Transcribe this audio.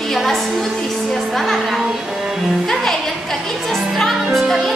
Les notícies de la ràdio que deien que aquells astrònoms que havien